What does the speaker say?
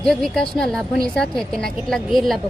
ઉદ્યોગ વિકાસના લાભોની સાથે તેના કેટલાક ગેરલાભો.